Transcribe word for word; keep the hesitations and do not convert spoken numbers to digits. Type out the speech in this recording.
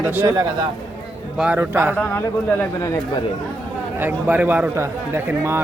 দর্শক, বারোটা। নাহলে করলে লাগবে না একবারে। একবারে বারোটা। দেখেন মা।